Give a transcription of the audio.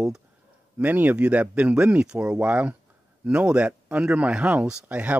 Many of you that have been with me for a while know that under my house I have